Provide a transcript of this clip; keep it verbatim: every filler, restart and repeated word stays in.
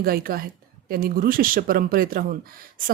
गायिका आहेत. त्यांनी गुरुशिष्य परंपरेत राहून.